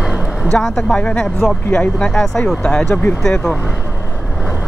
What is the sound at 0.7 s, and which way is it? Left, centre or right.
Speech, centre.